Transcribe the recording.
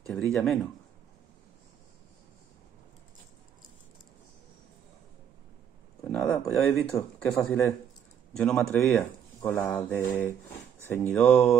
Que brilla menos. Pues nada, pues ya habéis visto qué fácil es. Yo no me atrevía con la de ceñidor.